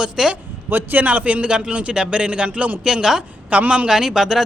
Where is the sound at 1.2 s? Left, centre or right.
Right.